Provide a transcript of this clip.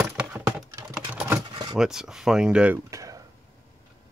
Let's find out.